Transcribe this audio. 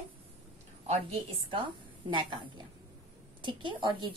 और ये इसका नेक आ गया, ठीक है। और ये।